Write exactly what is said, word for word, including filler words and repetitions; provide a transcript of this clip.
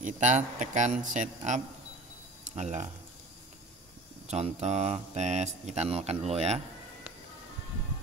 Kita tekan setup. Alah. Contoh tes, kita nolkan dulu ya.